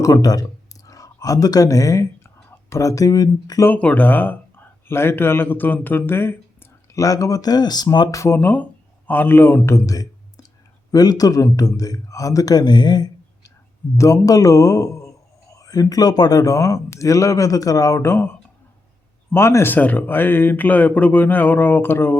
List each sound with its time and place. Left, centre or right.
0.0 s speech: left
3.7 s speech: centre
6.9 s speech: left
8.1 s speech: left
8.4 s speech: left
9.6 s a sound: left
10.9 s speech: left
14.0 s speech: left
19.7 s speech: left